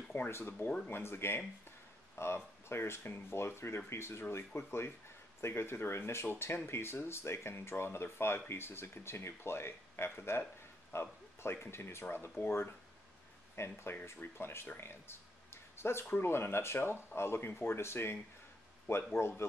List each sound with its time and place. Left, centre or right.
0.3 s speech: left